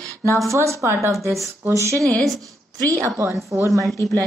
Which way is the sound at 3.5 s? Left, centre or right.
Right.